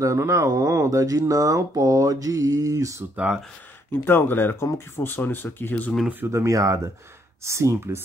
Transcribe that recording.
Na onda de não pode isso, tá? Então, galera, como que funciona isso aqui, resumindo o fio da meada? Simples.